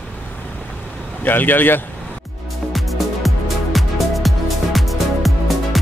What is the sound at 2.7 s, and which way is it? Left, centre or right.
Music, centre.